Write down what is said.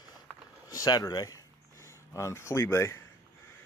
Saturday on Fleabay.